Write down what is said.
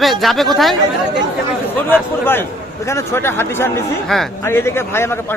যাবে কোথায়? শরীয়তপুর ভাই, ওখানে 6টা হাড্ডি সার নিছি। হ্যাঁ। আর এদিকে ভাই আমাকে।